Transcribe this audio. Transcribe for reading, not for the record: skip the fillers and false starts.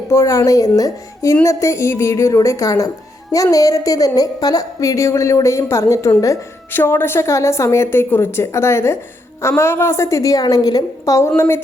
എപ്പോഴാണ് എന്ന് ഇന്നത്തെ ഈ വീഡിയോയിലൂടെ കാണാം. ഞാൻ നേരത്തെ തന്നെ പല വീഡിയോകളിലൂടെയും പറഞ്ഞിട്ടുണ്ട് ഷോഡശകാല സമയത്തെക്കുറിച്ച്. അതായത് അമാവാസ തിഥിയാണെങ്കിലും പൗർണമി